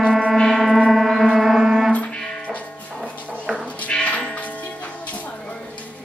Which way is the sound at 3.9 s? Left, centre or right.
Left.